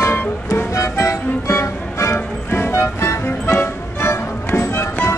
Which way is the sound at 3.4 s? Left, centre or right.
Left.